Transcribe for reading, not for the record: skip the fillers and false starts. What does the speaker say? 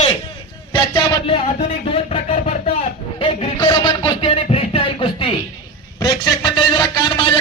त्याच्यामधले आधुनिक दोन प्रकार पडतात, एक ग्रीको रोमन कुस्ती आणि फ्रीस्टाईल कुस्ती. प्रेक्षक मंडळी, जरा कान माझ्या.